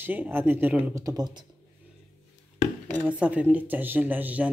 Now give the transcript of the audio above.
غادي نديرو البطبوط. ايوا صافي ملي تعجن العجان.